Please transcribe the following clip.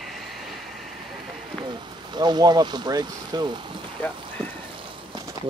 That'll warm up the brakes too. Yeah.